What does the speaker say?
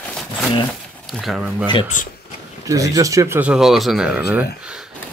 Yeah. I can't remember. Chips. Is it just chips? That's all that's in there, then, is it?